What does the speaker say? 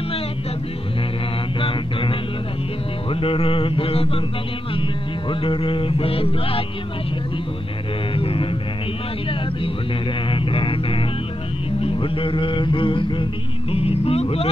Onarandanda. Onarandanda. Onarandanda. Onarandanda. Onarandanda.